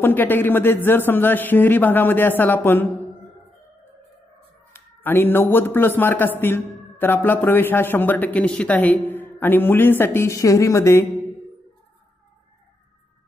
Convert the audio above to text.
Open कॅटेगरीमध्ये जर समजा शहरी भागामध्ये असाल आपण आणि 90+ मार्क असतील तर आपला प्रवेश हा 100% निश्चित आहे. आणि मुलींसाठी शहरीमध्ये.